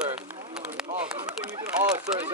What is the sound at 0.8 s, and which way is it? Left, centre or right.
Speech, centre.